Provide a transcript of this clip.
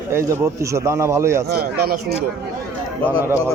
এই যে 3200, দানা ভালোই আছে। হ্যাঁ, দানা সুন্দর। দানাটা ভালো।